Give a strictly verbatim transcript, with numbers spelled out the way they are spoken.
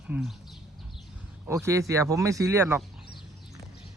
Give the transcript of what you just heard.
อืม โอเคเสียผมไม่ซีเรียสหรอก